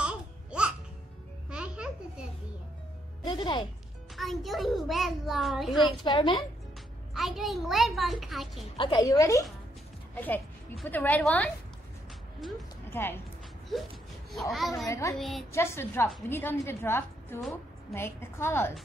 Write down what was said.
Look, my hand is here. Do today? I'm doing red one. You doing experiment? I'm doing red one cutting. Okay, you ready? Okay, you put the red one. Okay. I open the red one. Just a drop. We need only the drop to make the colors.